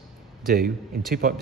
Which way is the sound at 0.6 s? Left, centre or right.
Right.